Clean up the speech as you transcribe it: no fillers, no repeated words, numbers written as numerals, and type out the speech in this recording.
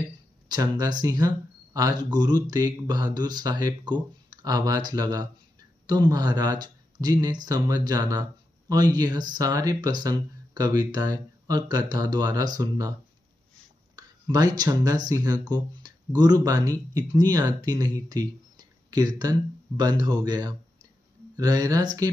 चंगा सिंह आज गुरु तेग बहादुर साहिब को आवाज लगा, तो महाराज जी ने समझ जाना और यह सारे प्रसंग कविताएं और कथा द्वारा सुनना। भाई छंगा सिंह को गुरुबानी इतनी आती नहीं थी। कीर्तन बंद हो गया। रहरास के।